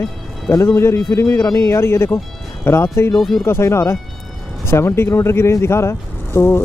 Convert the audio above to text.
पहले तो मुझे रिफिलिंग भी करानी है यार। ये देखो रात से ही लो फ्यूल का साइन आ रहा है, 70 किलोमीटर की रेंज दिखा रहा है। तो।